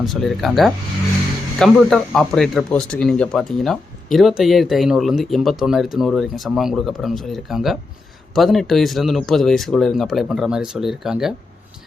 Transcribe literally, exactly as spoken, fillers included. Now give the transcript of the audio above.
சொல்லியிருக்காங்க. Computer operator போஸ்ட்டுக்கு நீங்கள் பார்த்தீங்கன்னா இருபத்தையாயிரத்தி ஐநூறுலேருந்து எண்பத்தொன்னாயிரத்தி நூறு வரைக்கும் சம்பளம் கொடுக்கப்படும் சொல்லியிருக்காங்க. பதினெட்டு வயசுலேருந்து முப்பது வயசுக்குள்ளே இருங்க அப்ளை பண்ணுற மாதிரி சொல்லியிருக்காங்க.